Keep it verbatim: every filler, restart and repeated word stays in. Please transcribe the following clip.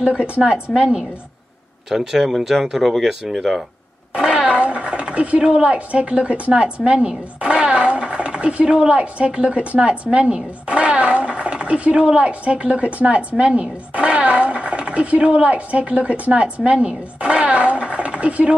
Look at tonight's menus. 전체 문장 들어보겠습니다. Now, if you'd all like to take a look at tonight's menus. Now, if you'd all like to take a look at tonight's menus. Now, if you'd all like to take a look at tonight's menus. Now, if you'd all like to take a look at tonight's menus. Now, if you'd all